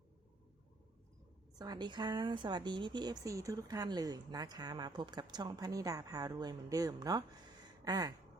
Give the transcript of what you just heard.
สวัสดีค่ะ สวัสดีพี่พี่ FC ทุกท่านเลยนะคะ มาพบกับช่องพนิดาพารวยเหมือนเดิมเนาะ